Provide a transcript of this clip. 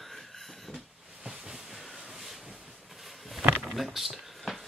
Next.